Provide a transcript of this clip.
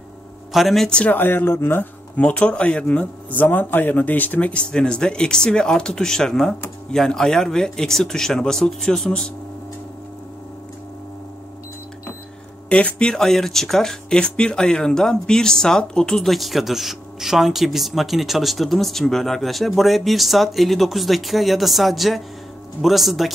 Parametre ayarlarını, motor ayarını, zaman ayarını değiştirmek istediğinizde eksi ve artı tuşlarına, yani ayar ve eksi tuşlarını basılı tutuyorsunuz. F1 ayarı çıkar. F1 ayarında 1 saat 30 dakikadır. Şu anki biz makine çalıştırdığımız için böyle arkadaşlar. Buraya 1 saat 59 dakika ya da sadece burası dakika.